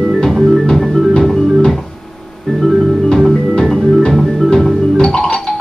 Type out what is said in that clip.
(no speech)